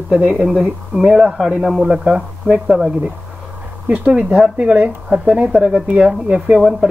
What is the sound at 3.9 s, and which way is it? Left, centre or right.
Speech, right.